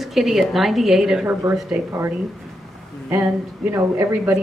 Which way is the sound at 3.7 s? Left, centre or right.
Right.